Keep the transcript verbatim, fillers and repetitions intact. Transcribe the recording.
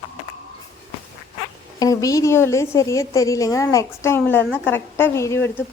எனக்கு வீடியோவிலே சரியாக தெரியலைங்க. நான் நெக்ஸ்ட் டைமில் இருந்தால் கரெக்டாக வீடியோ எடுத்து.